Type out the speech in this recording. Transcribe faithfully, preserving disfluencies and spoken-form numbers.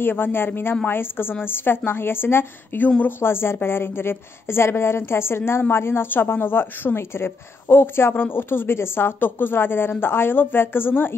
Nərminə Mais qızının sifət nahiyəsinə yumruqla zərbələr endirib. Zərbələrin təsirindən Marina Çabanova şunu itirib. O, oktyabrın otuz biri saat doqquz radələrində ayılıb və qızını